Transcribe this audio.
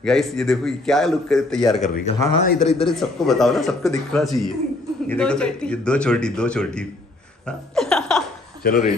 Guys ये देखो ये क्या लुक तैयार कर रही है। हाँ हाँ इधर इधर सबको बताओ ना, सबको दिखना चाहिए। ये देखो तो, ये दो चोटी, दो चोटी। हाँ? चलो रेडी।